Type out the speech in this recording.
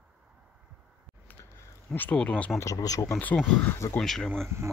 Ну что, вот у нас монтаж подошел к концу. Закончили мы.